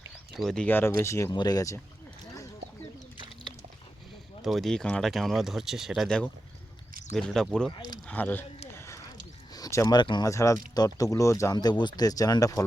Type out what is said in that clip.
তো ওইদিকে আরও বেশি মরে গেছে। তো ওইদিকে কাঁকড়াটা কেমনভাবে ধরছে সেটা দেখো ভিডিওটা পুরো। আর চেম্বারে কাঁকড়া ছাড়ার তত্ত্বগুলো জানতে বুঝতে চ্যানেলটা ফলো।